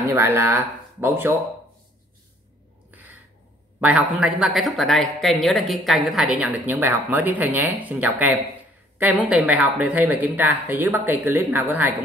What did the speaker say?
Như vậy là 4 số. Bài học hôm nay chúng ta kết thúc tại đây. Các em nhớ đăng ký kênh của thầy để nhận được những bài học mới tiếp theo nhé. Xin chào các em. Các em muốn tìm bài học, đề thi, bài kiểm tra thì dưới bất kỳ clip nào của thầy cũng.